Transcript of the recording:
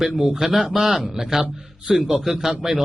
เป็นหมู่คณะบ้างนะครับ ซึ่งก็คึกคักไม่น้อย